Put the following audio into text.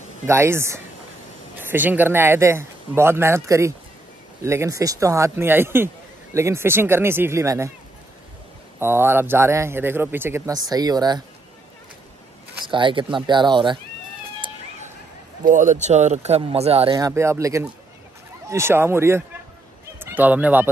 Guys fishing करने आए थे, बहुत मेहनत करी, लेकिन फ़िश तो हाथ नहीं आई, लेकिन फिशिंग करनी सीख ली मैंने। और अब जा रहे हैं। ये देख रहे हो पीछे कितना सही हो रहा है, स्काई कितना प्यारा हो रहा है, बहुत अच्छा हो रखा है, मज़े आ रहे हैं यहाँ पे अब। लेकिन ये शाम हो रही है तो अब हमने वापस।